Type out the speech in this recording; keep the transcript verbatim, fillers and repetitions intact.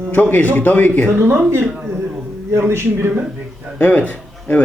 Çok eski tabii ki. Tanınan bir e, yerleşim birimi. Evet. Evet.